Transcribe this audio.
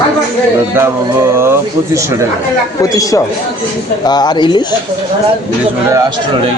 ওটার দাম হবো 2500 টাকা। 2500। আর ইলিশ? ইলিশ ওটা 800 টাকা।